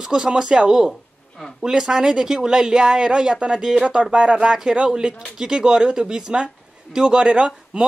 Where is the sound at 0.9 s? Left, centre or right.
Centre.